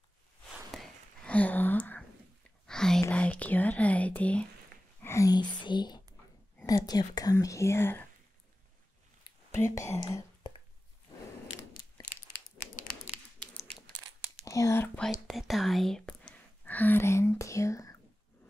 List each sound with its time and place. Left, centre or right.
0.7 s whispering: centre
6.6 s speech: centre
9.2 s whispering: centre
11.4 s a sound: left
14.4 s a sound: centre
15.0 s whispering: centre